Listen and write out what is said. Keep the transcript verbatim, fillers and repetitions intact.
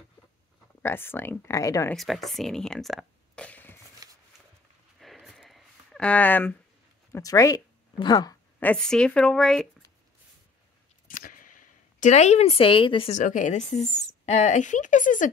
Wrestling. I don't expect to see any hands up. Um, let's write. Well, let's see if it'll write. Did I even say this is okay? This is, uh, I think this is a